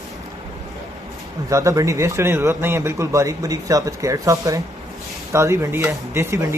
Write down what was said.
ज़्यादा भिंडी वेस्ट करने की ज़रूरत नहीं है, बिल्कुल बारीक बारीक से आप इसके हेड साफ़ करें। ताज़ी भिंडी है, देसी भिंडी।